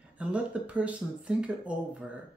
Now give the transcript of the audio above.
And let the person think it over.